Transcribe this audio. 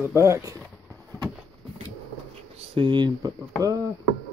The back. See, ba, ba, ba.